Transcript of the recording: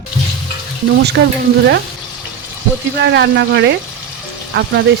নমস্কার বন্ধুরা, প্রতিভা রান্নাঘরে আপনাদের।